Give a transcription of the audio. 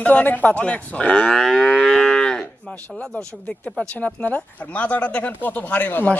তো অনেক পাতলা। অনেক soft। মাশাআল্লাহ, দর্শক দেখতে পাচ্ছেন আপনারা। আর মাজাটা দেখেন কত ভারী মাজা।